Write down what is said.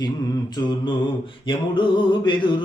చును యముడు బెదురు.